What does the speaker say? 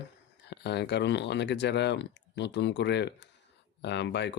কারণ অনেকে যারা নতুন করে বাই।